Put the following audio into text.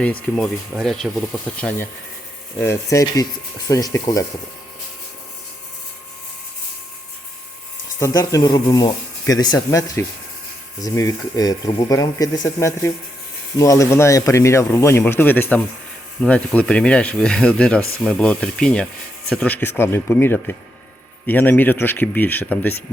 Українській мові гаряче водопостачання. Це під сонячний колектор. Стандартно ми робимо 50 метрів. Зимові трубу беремо 50 метрів. Ну, але вона, я переміряв в рулоні, можливо, я десь там, ну, знаєте, коли переміряєш, один раз в мене було терпіння, це трошки складно і поміряти. Я наміряв трошки більше, там десь.